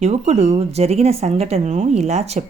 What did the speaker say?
యువకుడు జరిగిన సంఘటనను ఇలా చెప్పాడు.